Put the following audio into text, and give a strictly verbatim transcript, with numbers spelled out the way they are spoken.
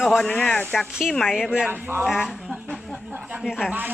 อ่อนค่ะจากขี้ไหมอะเพื่อนนะ เนี่ยค่ะ